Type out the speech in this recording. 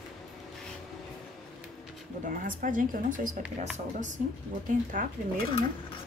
Vou dar uma raspadinha, que eu não sei se vai pegar solda assim. Vou tentar primeiro, né?